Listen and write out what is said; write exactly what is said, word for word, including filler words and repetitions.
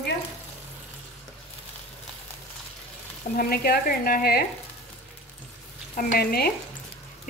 गया। अब हमने क्या करना है, अब मैंने।